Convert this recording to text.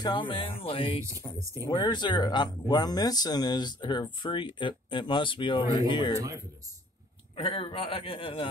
Come in late. Where's her? What I'm missing is her free. It must be over here. Her fucking.